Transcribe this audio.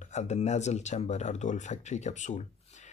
or the nasal chamber or the olfactory capsule.